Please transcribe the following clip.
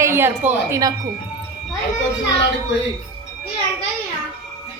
ఇయ్యరు పో, తినకు. పోయి.